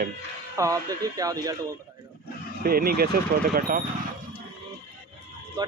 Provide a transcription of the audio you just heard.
हाँ, आप देखिए क्या रिजल्ट वो बताएगा। So any guesses for the cutoff? Cut.